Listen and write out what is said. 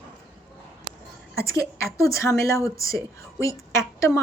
আজকে এত ঝামেলা হচ্ছে ওই একটা।